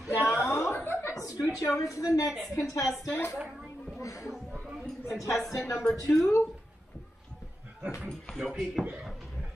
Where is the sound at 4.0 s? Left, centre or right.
Left.